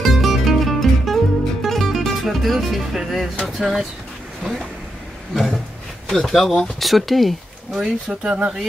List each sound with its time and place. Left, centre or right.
0.0 s music: centre
3.4 s speech: centre
4.4 s speech: centre
6.0 s speech: centre
7.8 s speech: centre